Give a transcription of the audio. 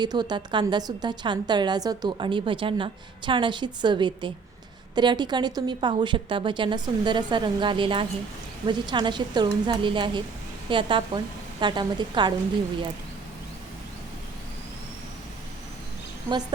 होतात, कांदासुद्धा छान तळला जातो आणि भज्यांना छान अशी चव येते. तर या ठिकाणी तुम्ही पाहू शकता भज्यांना सुंदर असा रंग आलेला आहे. भजी छान असे तळून झालेले आहेत. हे आता आपण ताटामध्ये काढून घेऊयात. मस्त.